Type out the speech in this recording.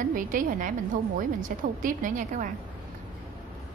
Đến vị trí hồi nãy mình thu mũi mình sẽ thu tiếp nữa nha các bạn.